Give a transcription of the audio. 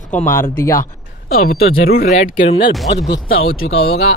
को मार दिया। अब तो जरूर रेड क्रिमिनल बहुत गुस्सा हो चुका होगा।